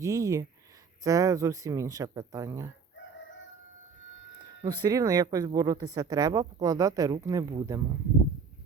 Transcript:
Дії — це зовсім інше питання. Ну, все рівно якось боротися треба, покладати рук не будемо.